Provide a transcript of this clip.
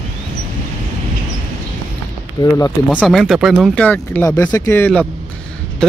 Pero lastimosamente, pues nunca, las veces que las tres